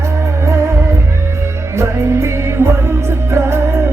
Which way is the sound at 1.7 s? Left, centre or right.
Right.